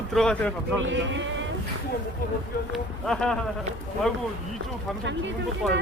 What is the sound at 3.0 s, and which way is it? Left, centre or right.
Speech, centre.